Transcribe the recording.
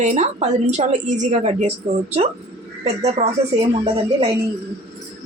అయినా 10 నిమిషాల్లో ఈజీగా కట్ చేసుకోవచ్చు. పెద్ద ప్రాసెస్ ఏమి ఉండదండి లైనింగ్.